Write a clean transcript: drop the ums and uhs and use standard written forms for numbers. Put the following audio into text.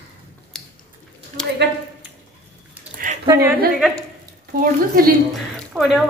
फोड़ दो सेलिन। फोड़ियो।